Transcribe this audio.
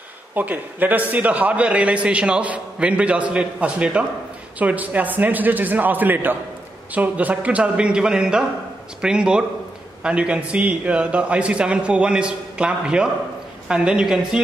Okay, let us see the hardware realization of Wien bridge oscillator. So it's, as name suggests, it's an oscillator. So the circuits have been given in the springboard, and you can see the IC741 is clamped here, and then you can see